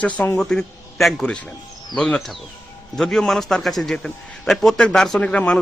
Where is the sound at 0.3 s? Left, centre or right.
Centre.